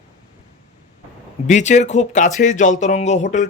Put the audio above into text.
বিচের খুব কাছেই জলতরঙ্গ হোটেল।